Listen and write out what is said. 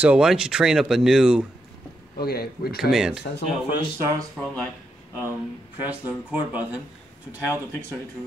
So why don't you train up a new Okay, we command? Yeah, we start from like press the record button to tell the PICSTART to